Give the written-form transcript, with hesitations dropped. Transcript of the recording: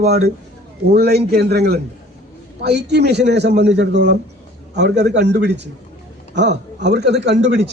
ഒരുപാട് ഓൺലൈൻ കേന്ദ്രങ്ങളുണ്ട്. IT മിഷനെ സംബന്ധിച്ചിടത്തോളം അവർക്കത് കണ്ടുപിടിച്ച്.